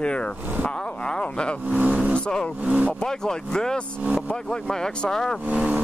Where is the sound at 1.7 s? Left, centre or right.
Right.